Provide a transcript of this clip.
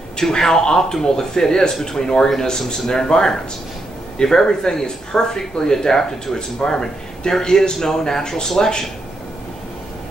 To how optimal the fit is between organisms and their environments. If everything is perfectly adapted to its environment, there is no natural selection.